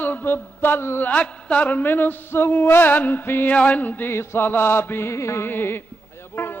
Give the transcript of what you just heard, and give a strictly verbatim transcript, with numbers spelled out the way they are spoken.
بتضل أكتر من الصوان في عندي صلابي.